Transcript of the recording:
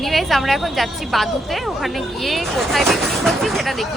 Anyways আমরা এখন যাচ্ছি বাদুতে, ওখানে গিয়ে কোথায় পিকনিক করছি সেটা দেখি।